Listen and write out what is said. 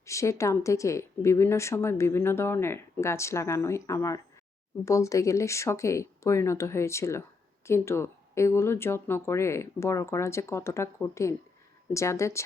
সে টান থেকে বিভিন্ন সময় বিভিন্ন ধরনের গাছ লাগানোই আমার বলতে গেলে শখে পরিণত হয়েছিল। কিন্তু এগুলো যত্ন করে বড় করা যে কতটা কঠিন, যাদের।